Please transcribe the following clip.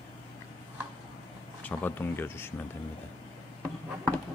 잡아 당겨 주시면 됩니다.